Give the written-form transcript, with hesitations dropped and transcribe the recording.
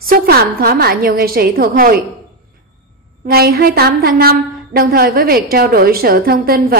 Xúc phạm thóa mạ nhiều nghệ sĩ thuộc hội. Ngày 28 tháng 5, đồng thời với việc trao đổi Sở Thông tin và